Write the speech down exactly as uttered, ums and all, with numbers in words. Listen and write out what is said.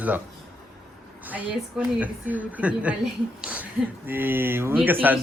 అవి వేసుకొని ఇడిసి ఉతికి మళ్ళీ. ఈ ఊరికే.